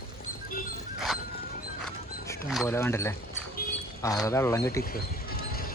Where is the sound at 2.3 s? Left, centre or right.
Centre.